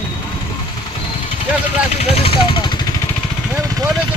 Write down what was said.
కేసులు రాసి వేధిస్తూ ఉన్నారు. మేము పోలీసులు.